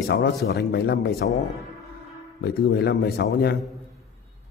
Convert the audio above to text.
Nó sửa thành 75 76 74 75 76 nha.